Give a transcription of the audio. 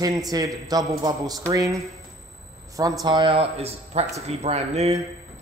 Tinted double bubble screen. Front tyre is practically brand new.